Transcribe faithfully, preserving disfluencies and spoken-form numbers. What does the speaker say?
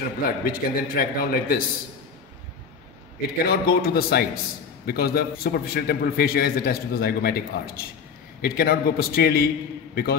Of blood, which can then track down like this. It cannot go to the sides because the superficial temporal fascia is attached to the zygomatic arch. It cannot go posteriorly because